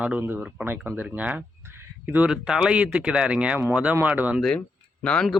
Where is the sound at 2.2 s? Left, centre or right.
Centre.